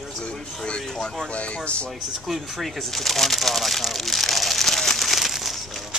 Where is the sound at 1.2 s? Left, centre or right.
Left.